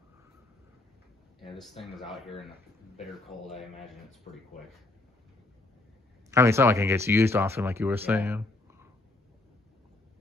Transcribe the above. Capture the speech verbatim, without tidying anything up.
Yeah, this thing is out here in the bitter cold. I imagine it's pretty quick. I mean, it's not like it gets used often, like you were saying.